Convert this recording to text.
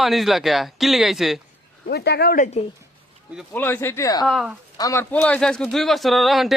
নিজলা কে কি লিগাইছে? ওই টাকা উঠাইতে। ওই যে পোলা হইছে এটা। হ্যাঁ। আমার পোলা হইছে আজকে 2 বছর। এখন।